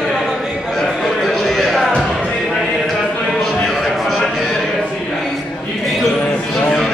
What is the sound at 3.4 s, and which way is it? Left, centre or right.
Livestock, centre.